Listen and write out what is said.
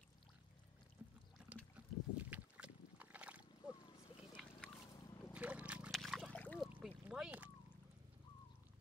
អូស្អីគេទេទូខៀវចាអូពី3។